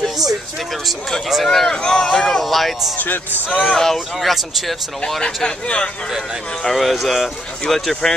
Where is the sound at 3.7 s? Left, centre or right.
Centre.